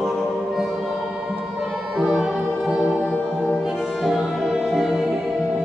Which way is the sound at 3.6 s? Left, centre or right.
Centre.